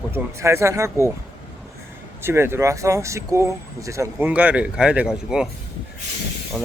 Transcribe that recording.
좀 살살하고 집에 들어와서 씻고 이제 전 본가를 가야 돼가지고.